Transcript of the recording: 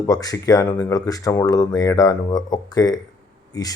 ഭക്ഷിക്കാനും നിങ്ങൾക്കിഷ്ടമുള്ളത് നേടാനും ഒക്കെ.